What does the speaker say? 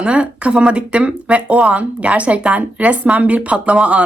Kafama diktim ve o an gerçekten resmen bir patlama anı.